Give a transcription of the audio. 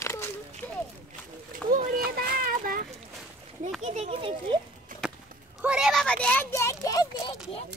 ওরে বাবা, দেখি দেখি দেখি, ওরে বাবা, দেখ দেখ দেখ দেখ দেখ।